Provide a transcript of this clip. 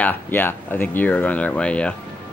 Yeah, I think you're going the right way, yeah.